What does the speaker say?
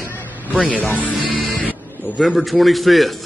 Bring it on. November 25th.